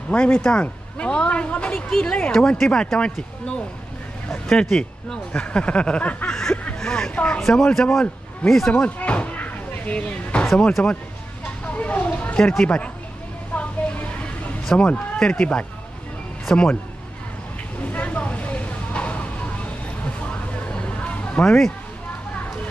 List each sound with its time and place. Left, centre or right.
0.1 s speech: centre
6.3 s a sound: centre
6.6 s speech: centre
7.4 s speech: centre
8.8 s slam: centre
10.8 s speech: centre
11.6 s a sound: centre
13.6 s vehicle: centre
14.8 s speech: centre
17.9 s a sound: centre